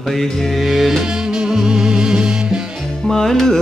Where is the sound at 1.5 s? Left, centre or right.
Centre.